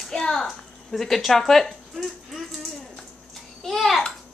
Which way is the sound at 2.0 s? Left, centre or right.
Centre.